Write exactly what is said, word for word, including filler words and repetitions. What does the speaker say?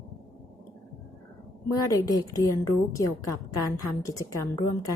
เมื่อเด็กๆเรียนรู้เกี่ยวกับการทำกิจกรรมร่วมกัน